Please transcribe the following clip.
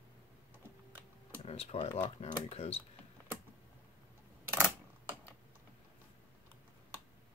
And it's probably locked now because.